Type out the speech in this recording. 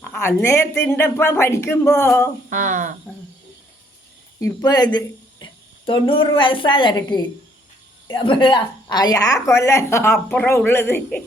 അന്നേരത്തിന്റെപ്പ പഠിക്കുമ്പോൾ. ഇപ്പൊ ഇത് 90 വയസ്സായി എനിക്ക്. അപ്പൊ ആ കൊല്ലം അപ്പുറം ഉള്ളത്.